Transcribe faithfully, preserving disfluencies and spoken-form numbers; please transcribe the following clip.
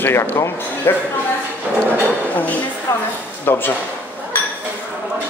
Jaką? Jak? Inne strony. Dobrze.